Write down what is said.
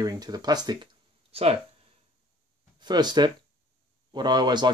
To the plastic. So, first step, what I always like